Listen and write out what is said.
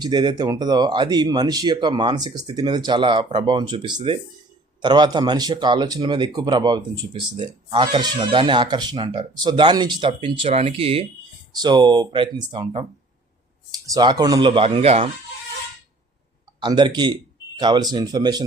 ఏదైతే ఉంటుందో అది మనిషి యొక్క మానసిక స్థితి మీద చాలా ప్రభావం చూపిస్తుంది. తర్వాత మనిషి యొక్క ఆలోచనల మీద ఎక్కువ ప్రభావితం చూపిస్తుంది. ఆకర్షణ, దాన్ని ఆకర్షణ అంటారు. సో దాని నుంచి తప్పించడానికి సో ప్రయత్నిస్తూ ఉంటాం. సో ఆ కోణంలో భాగంగా అందరికీ కావలసిన ఇన్ఫర్మేషన్.